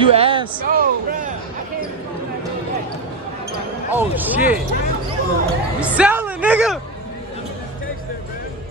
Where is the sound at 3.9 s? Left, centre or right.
Centre.